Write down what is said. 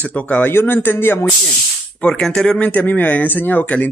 Se tocaba. Yo no entendía muy bien, porque anteriormente a mí me habían enseñado que al